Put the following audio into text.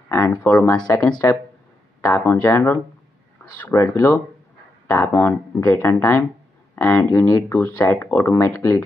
And follow my second step, tap on general, scroll below, tap on date and time, and you need to set automatically.